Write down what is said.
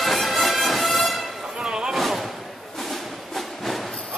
Vámonos, vámonos.